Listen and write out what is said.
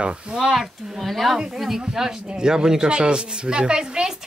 Foarte moale, bunica, ia uite. Ia, bunica, așa să vedem. Dacă ai vrea să te